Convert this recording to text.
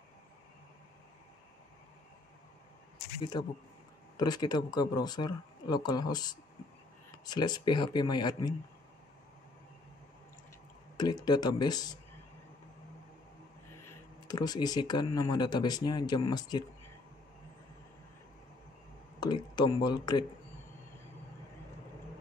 Terus kita buka browser localhost/phpMyAdmin. Klik database. Terus isikan nama databasenya jam masjid. Klik tombol create.